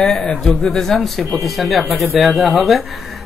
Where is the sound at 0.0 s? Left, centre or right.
Centre.